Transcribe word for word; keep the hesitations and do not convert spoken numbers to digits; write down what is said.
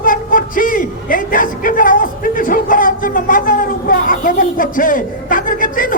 আহ্বান করছি, এই দেশকে যারা অস্থিতিশীল করার জন্য মাজারের উপর আক্রমণ করছে, তাদেরকে চিহ্ন।